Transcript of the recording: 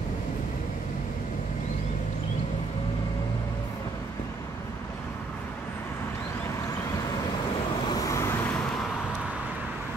(no speech)